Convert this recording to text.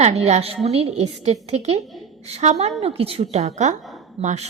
রানী রাসমণির estate থেকে সামান্য কিছু টাকা মাস।